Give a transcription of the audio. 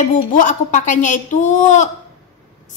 Bubuk aku pakainya itu.